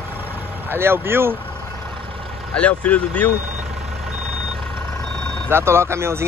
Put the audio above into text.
Ali é o Bill. Ali é o filho do Bill. Já atolar o caminhãozinho.